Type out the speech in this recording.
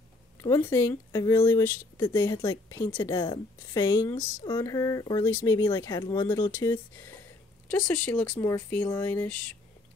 One thing, I really wish that they had like painted fangs on her, or at least maybe like had one little tooth, just so she looks more feline-ish.